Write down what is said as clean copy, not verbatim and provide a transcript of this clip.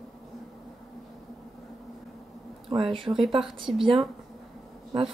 Voilà, je répartis bien ma